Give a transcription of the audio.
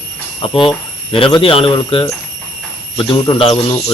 അപ്പോൾ നിരവധി ആളുകൾക്ക് ബുദ്ധിമുട്ടുണ്ടാകുന്നു.